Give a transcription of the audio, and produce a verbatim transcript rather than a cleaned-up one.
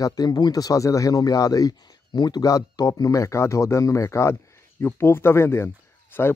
Já tem muitas fazendas renomeadas aí, muito gado top no mercado, rodando no mercado, e o povo tá vendendo. Saiu.